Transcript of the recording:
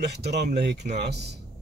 احترام لهيك ناس.